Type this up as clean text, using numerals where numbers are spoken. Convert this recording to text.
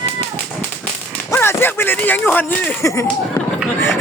หัวหน้าเสียงไปเล่นอีหยังอยู่หั่นนี่